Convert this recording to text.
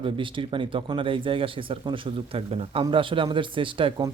বৃষ্টির পানি, তখন আর এই জায়গা সেচার কোনো সুযোগ থাকবে না। আমরা আসলে আমাদের চেষ্টায় কম।